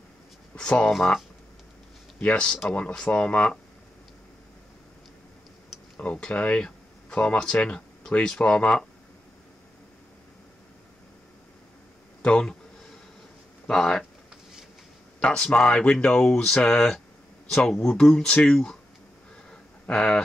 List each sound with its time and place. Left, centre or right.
0.6 s speech: left
2.1 s speech: left
5.9 s speech: left
12.2 s speech: left
13.7 s speech: centre
15.1 s speech: left
17.5 s speech: centre
19.9 s speech: centre